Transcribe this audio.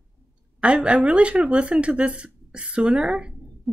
I really should have listened to this sooner.